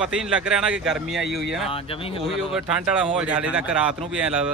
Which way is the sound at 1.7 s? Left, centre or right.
Centre.